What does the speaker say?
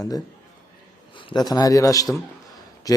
Zaten her yeri açtım.